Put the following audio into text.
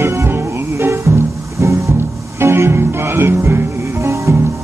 Morning, feeling mighty bad.